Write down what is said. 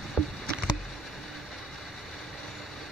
(no speech)